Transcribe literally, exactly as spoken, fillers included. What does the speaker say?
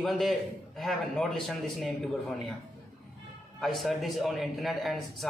Even they have not listened this name Puberphonia. I searched this on internet and.